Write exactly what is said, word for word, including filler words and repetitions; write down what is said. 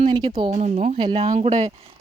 എനിക്ക് തോന്നുന്നു. എല്ലാം കൂടെ.